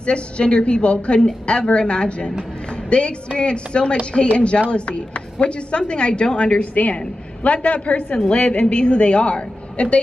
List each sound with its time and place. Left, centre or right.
0.0 s a woman's voice: left
6.7 s a woman's voice: left